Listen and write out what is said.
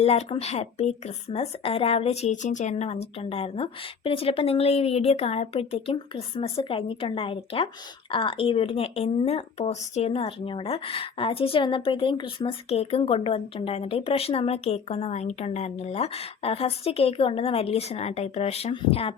എല്ലാവർക്കും happy Christmas. രാവിലെ ചേച്ചിയും ചേട്ടനും വന്നിട്ടുണ്ടായിരുന്നു. പിന്നെ ചിലപ്പോൾ നിങ്ങൾ ഈ വീഡിയോ കാണുമ്പോഴത്തേക്കും ക്രിസ്മസ് കഴിഞ്ഞിട്ടുണ്ടായിരിക്കാം. ഈ വീഡിയോ ഞാൻ എന്ന് പോസ്റ്റ് ചെയ്യുമെന്ന് അറിഞ്ഞൂടാ. ചേച്ചി വന്നപ്പോഴത്തേക്കും ക്രിസ്മസ് കേക്കും കൊണ്ടുവന്നിട്ടുണ്ടായിരുന്നു. ഈ പ്രാവശ്യം നമ്മൾ കേക്കൊന്നും വാങ്ങിയിട്ടുണ്ടായിരുന്നില്ല. ഫസ്റ്റ് കേക്ക് കൊണ്ടുവന്ന വലിയ കേട്ടോ ഈ പ്രാവശ്യം.